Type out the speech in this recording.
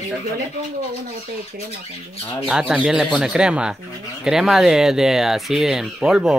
Yo le pongo una botella de crema también. Ah, también le pone crema. Sí. Crema de así en polvo.